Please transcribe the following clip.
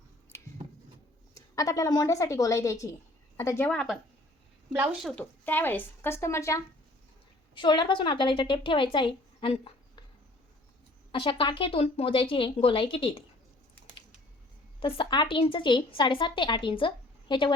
आता आपल्याला मोंढ्यासाठी गोलाई द्यायची. आता जेव्हा आपण ब्लाऊज शिवतो त्यावेळेस कस्टमरच्या शोल्डरपासून आपल्याला इथं टेप ठेवायचा आहे आणि अशा काखेतून मोजायची आहे गोलाई किती येते. तर 8 इंचची, 7.5 ते 8 इंच ह्याच्यावर.